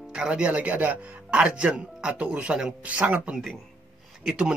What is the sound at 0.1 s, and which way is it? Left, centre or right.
Speech, centre.